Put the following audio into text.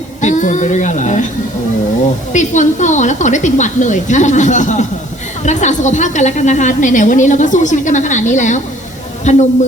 ติดฝนไปด้วยกันเหรอโอ้โห ติดฝนต่อแล้วต่อด้วยติดหวัดเลยนะคะ รักษาสุขภาพกันแล้วกันนะคะ ไหนๆวันนี้เราก็สู้ชีวิตกันมาขนาดนี้แล้ว พนมมือ